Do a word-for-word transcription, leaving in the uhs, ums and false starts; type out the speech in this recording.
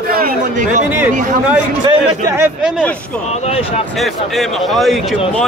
ببینید اونایی که قیمت اف ام اف ام هایی که ما.